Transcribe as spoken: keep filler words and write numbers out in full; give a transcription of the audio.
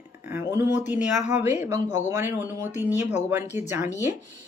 অনুমতি নেওয়া হবে এবং ভগবানের অনুমতি নিয়ে ভগবানকে জানিয়ে।